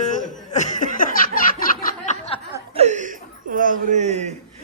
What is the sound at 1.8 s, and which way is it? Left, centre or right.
Snicker, left.